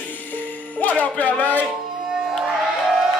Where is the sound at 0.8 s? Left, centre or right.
Left.